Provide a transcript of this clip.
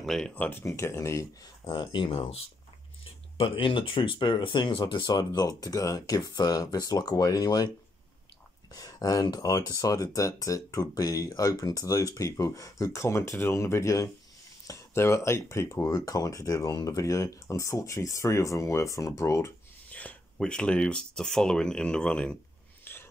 I didn't get any emails. But in the true spirit of things, I decided to give this lock away anyway. And I decided that it would be open to those people who commented on the video. There were 8 people who commented on the video. Unfortunately, 3 of them were from abroad, which leaves the following in the running.